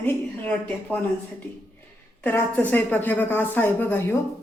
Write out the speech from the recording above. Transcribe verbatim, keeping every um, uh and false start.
आणि रोट्या पोरांसाठी. तर आजचा स्वयंपाक हे बघा असा आहे बघा ह्यो.